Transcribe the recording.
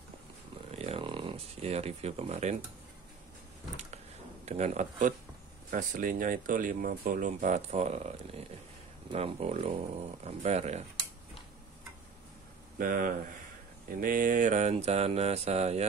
yang saya review kemarin, dengan output aslinya itu 54 volt, ini 60 ampere ya. Nah, ini rencana saya.